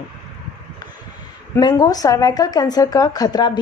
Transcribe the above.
Mango cervical cancer का खतरा भी।